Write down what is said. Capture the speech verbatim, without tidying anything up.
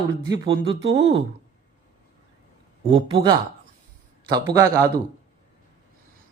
వృద్ధి పొందుతూ ఒప్పుగా, తప్పుగా కాదు.